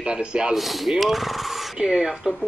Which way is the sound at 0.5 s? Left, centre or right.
Centre.